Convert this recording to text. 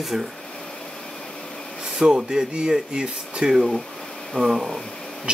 So the idea is to